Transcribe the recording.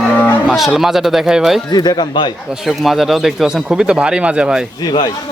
মাশাআল্লাহ, মাজাটা দেখাই ভাই। জি দেখান ভাই। দর্শক মাজাটাও দেখতে পাচ্ছেন, খুবই তো ভারী মাজা ভাই। জি ভাই।